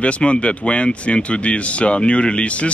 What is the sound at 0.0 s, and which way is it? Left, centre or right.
Speech, left.